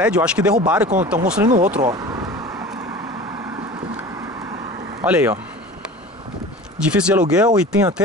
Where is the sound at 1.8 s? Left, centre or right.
Centre.